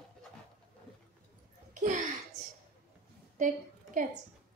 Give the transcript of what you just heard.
Catch. Take catch.